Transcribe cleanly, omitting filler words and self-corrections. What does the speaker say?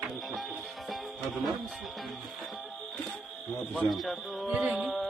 Hadi lan. Ne yapacağım? Nereye?